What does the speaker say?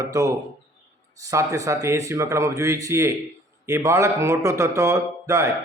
હતો. સાથે સાથે 80મા કલમમાં જોઈએ છીએ, એ બાળક મોટો થતો જાય.